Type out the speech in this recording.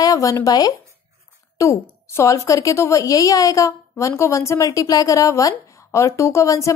आया? 1/2। सॉल्व करके तो यही आएगा, 1 को 1 से मल्टीप्लाई करा 1 और 2 को 1 से।